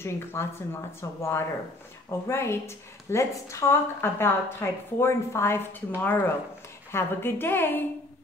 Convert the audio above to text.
Drink lots and lots of water. All right, let's talk about type 4 and 5 tomorrow. Have a good day.